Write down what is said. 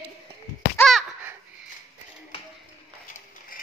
Ah!